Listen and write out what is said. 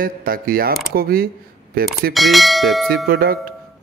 ताकि आपको भी Pepsi fridge, Pepsi product.